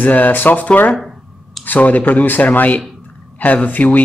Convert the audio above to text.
Software, so the producer might have a few weeks.